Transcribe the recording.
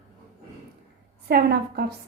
Seven of Cups.